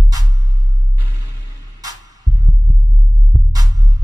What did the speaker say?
(no speech)